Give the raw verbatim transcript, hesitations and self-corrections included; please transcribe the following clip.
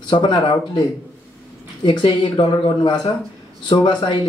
सपना राउतले एक सय एक डलर गर्नुभएको छ। शोभा शाहीले।